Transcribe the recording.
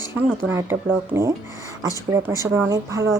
আসলাম নতুন আরেকটা ব্লগ নিয়ে। আশা করি আপনারা সবাই অনেক ভালো।